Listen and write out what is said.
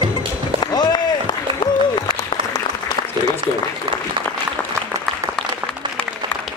Eskerrik asko.